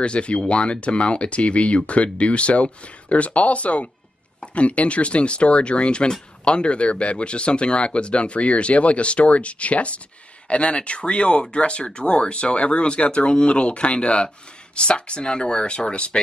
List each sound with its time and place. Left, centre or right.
0.0 s speech: left